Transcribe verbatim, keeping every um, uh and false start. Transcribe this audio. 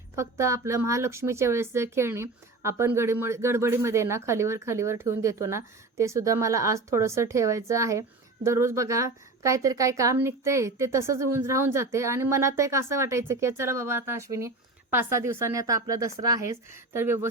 फक्त आपलं महालक्ष्मीच्या वेळेस खेळणी आपण गडीमड गडबडीमध्ये ना खालीवर खालीवर ठेवून देतो ना, ते सुद्धा मला आज थोडंसं ठेवायचं आहे. दररोज बघा काहीतरी काय काम निघतंय, ते तसंच होऊन राहून जाते आणि मनात एक असं वाटायचं की चला बाबा, आता अश्विनी पाच सहा दिवसांनी आता आपला दसरा आहेच, तर व्यवस्थित.